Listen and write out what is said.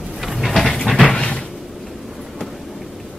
(no speech)